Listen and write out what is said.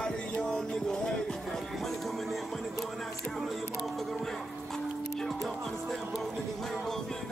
Young nigga hating. Money coming in, money going out, sipping on your motherfucking rent. Don't understand, bro, niggas ain't.